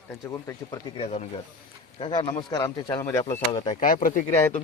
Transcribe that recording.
त्यांच्याकडून त्यांची प्रतिक्रिया जाणून घेऊयात. काका नमस्कार, आमच्या चॅनलमध्ये आपलं स्वागत आहे. काय प्रतिक्रिया आहे?